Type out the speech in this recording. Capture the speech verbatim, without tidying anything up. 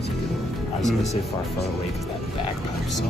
I just gotta stay far, far away because that backpack so.